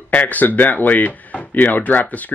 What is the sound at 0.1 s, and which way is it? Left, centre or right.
Speech, left.